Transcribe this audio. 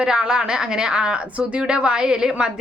ഒരാളാണ്. അങ്ങനെ സുധിയുടെ വായിൽ മദ്യം